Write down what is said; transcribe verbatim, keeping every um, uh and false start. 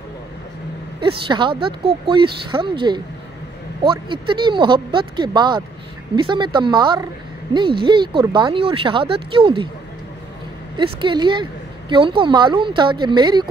इस शहादत को कोई समझे। और इतनी मोहब्बत के बाद मीसम तम्मार ने ये कुर्बानी और शहादत क्यों दी? इसके लिए कि उनको मालूम था कि मेरी।